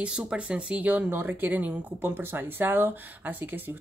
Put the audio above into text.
Súper sencillo, no requiere ningún cupón personalizado, así que si